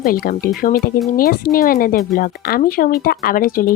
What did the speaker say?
Welcome to Somita Duniya's new another vlog. আমি সমিতা, আবারও চলে।